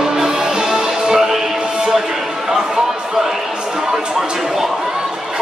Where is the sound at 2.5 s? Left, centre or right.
Centre.